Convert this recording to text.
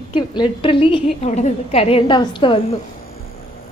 എനിക്ക് ലിറ്ററലി അവിടെ നിന്ന് കരയേണ്ട അവസ്ഥ വന്നു.